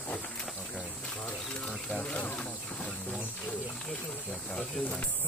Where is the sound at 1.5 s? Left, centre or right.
Centre.